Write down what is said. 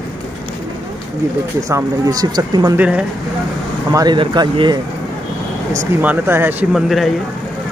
ये देखिए सामने ये शिव शक्ति मंदिर है हमारे इधर का, ये इसकी मान्यता है, शिव मंदिर है ये।